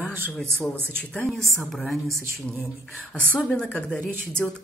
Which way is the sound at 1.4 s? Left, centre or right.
Centre.